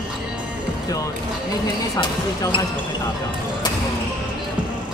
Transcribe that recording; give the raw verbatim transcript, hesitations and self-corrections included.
就那天那场是交叉球会打比较多，然后。